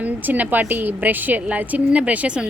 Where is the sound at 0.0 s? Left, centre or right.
Right.